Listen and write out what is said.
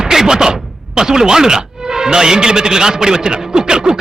అయిపోతావు. పశువులు వాళ్ళురా. నా ఎంగిలి మెతుకులకు ఆశపడి వచ్చిన కుక్కలు.